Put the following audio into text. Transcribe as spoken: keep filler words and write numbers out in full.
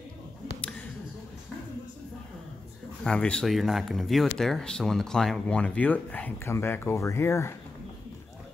Obviously, you're not gonna view it there, so when the client would wanna view it, you can come back over here.